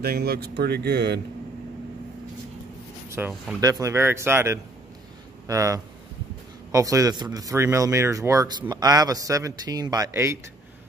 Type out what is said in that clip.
Thing looks pretty good. So I'm definitely very excited. Hopefully the 3 millimeters works. I have a 17 by 8.